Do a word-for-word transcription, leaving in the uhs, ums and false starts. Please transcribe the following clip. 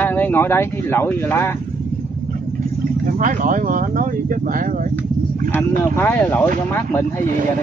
Đây ngồi đây lội rồi la. Em phái lội mà anh nói gì chết mẹ rồi. Anh phái lội cho mát mình hay gì vậy?